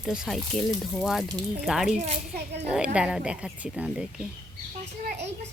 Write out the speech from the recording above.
তো সাইকেল ধোয়া ধুই গাড়ি, ওই দাঁড়াও দেখাচ্ছি তোমাদেরকে।